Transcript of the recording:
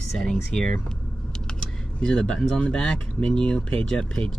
Settings here. These are the buttons on the back: menu, page up, page